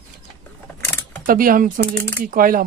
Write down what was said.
तभी हम समझेंगे कि कॉइल।